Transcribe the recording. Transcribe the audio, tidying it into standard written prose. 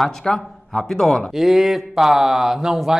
Prática rapidola. Epa, não vai.